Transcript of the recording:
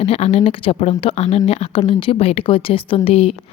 అని అనన్యకు చెప్పడంతో అనన్య అక్కడి నుంచి బయటకు వచ్చేస్తుంది.